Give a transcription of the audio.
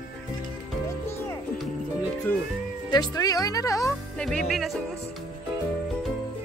Right there. It's only two. There's three. Oy, nara oh. May baby na sa bus.